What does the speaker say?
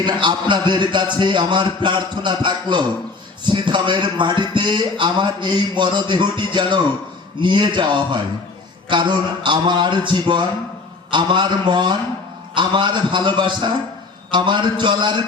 আপনাদের কাছে আমার প্রার্থনা থাকলো, শ্রীধামের মাটিতে আমার এই মরদেহটি যেন নিয়ে যাওয়া হয়, কারণ আমার জীবন, আমার মন, আমার ভালোবাসা, আমার চলার।